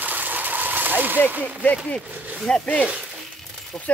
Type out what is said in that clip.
Aí vê que de repente, você